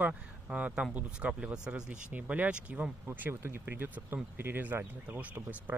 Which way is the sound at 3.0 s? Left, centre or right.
Right.